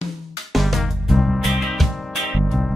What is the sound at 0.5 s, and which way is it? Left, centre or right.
Music, centre.